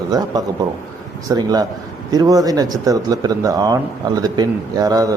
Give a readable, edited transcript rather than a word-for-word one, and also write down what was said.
பார்க்க போகிறோம். சரிங்களா? திருவாதிரை நட்சத்திரத்தில் பிறந்த ஆண் அல்லது பெண் யாராவது.